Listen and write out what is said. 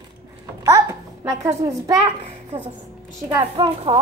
Up, my cousin's back because she got a phone call.